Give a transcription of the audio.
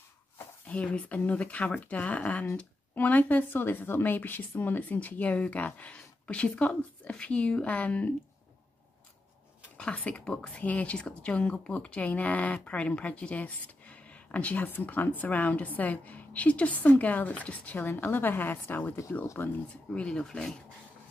Here is another character, and when I first saw this I thought maybe she's someone that's into yoga, but she's got a few classic books here. She's got The Jungle Book, Jane Eyre, Pride and Prejudice, and she has some plants around her, so she's just some girl that's just chilling. I love her hairstyle with the little buns, really lovely.